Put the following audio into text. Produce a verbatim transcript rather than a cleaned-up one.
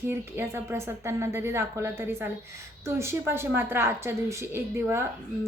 खीर याचा प्रसाद त्यांना जरी दाखवला तरी चालेल. तुळशीपाशी मात्र आजच्या दिवशी एक दिवा.